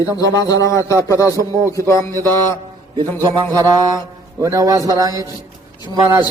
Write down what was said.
믿음, 소망, 사랑 앞에다 손 모으 기도합니다. 믿음, 소망, 사랑, 은혜와 사랑이 충만하시.